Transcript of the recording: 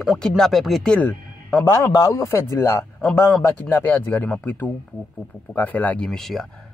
On kidnapè prete l. Anba anba wi yo fè dil la. Anba anba kidnapè a di gade m ap prete w pou ka fè lage mesye a.